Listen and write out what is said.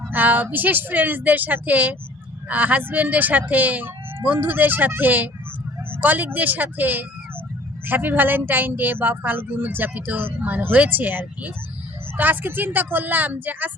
বিশেষ ফ্রেন্ডসদের সাথে, হাজব্যান্ডের সাথে, বন্ধুদের সাথে, কলিগদের সাথে happy Valentine day বা ফাল্গুন উদযাপিত মানে হয়েছে আর কি। তো আজকে চিন্তা করলাম যে।